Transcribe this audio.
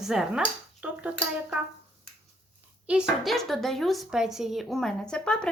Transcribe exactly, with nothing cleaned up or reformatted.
Зернах, тобто та яка. І сюди ж додаю спеції. У мене це паприка.